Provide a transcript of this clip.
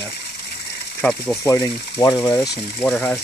Tropical floating water lettuce and water hyacinth.